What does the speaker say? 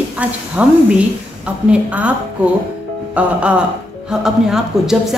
आज हम भी अपने आप को जब से।